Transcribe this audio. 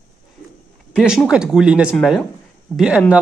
P شنو كتقول لينا تمايا؟ بان.